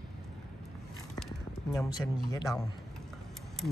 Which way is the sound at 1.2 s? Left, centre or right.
Centre.